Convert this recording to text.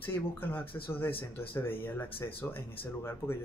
Sí, busca los accesos de ese. Entonces se veía el acceso en ese lugar porque yo